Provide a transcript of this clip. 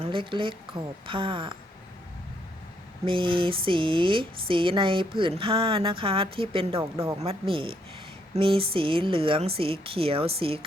เล็กๆขอบผ้า มีสีในผืนผ้านะคะที่เป็นดอกดอกมัดหมี่ มีสีเหลือง สีเขียว สี